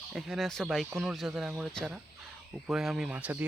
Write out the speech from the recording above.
এখানে আছে বাইকোনুর জাতের আঙুরের চারা। উপরে আমি মাচা দিয়ে।